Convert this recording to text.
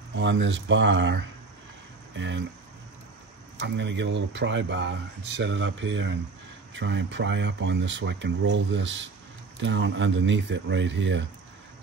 On this bar, and I'm gonna get a little pry bar and set it up here and try and pry up on this so I can roll this down underneath it right here.